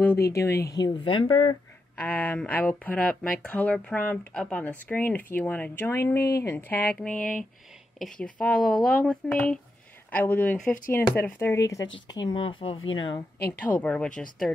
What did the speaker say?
We'll be doing Huevember. I will put up my color prompt up on the screen if you want to join me and tag me if you follow along with me. I will be doing 15 instead of 30 because I just came off of, you know, Inktober, which is